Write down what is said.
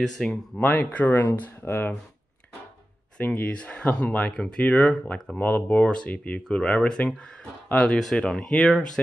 Using my current thingies on my computer, like the motherboard, CPU, cooler, everything. I'll use it on here.